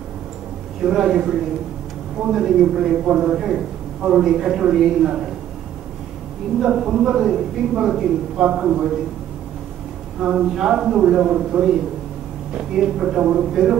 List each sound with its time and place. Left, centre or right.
0.8 s a man's voice: centre
6.6 s a man's voice: centre
10.2 s a man's voice: centre
13.5 s a man's voice: centre